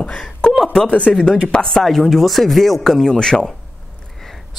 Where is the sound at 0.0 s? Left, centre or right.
Centre.